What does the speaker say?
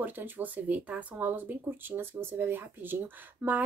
Importante você ver, tá? São aulas bem curtinhas que você vai ver rapidinho, mas